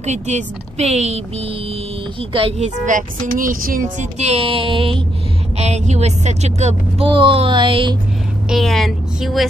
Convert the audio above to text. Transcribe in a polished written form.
Look at this baby. He got his vaccination today, and he was such a good boy, and he was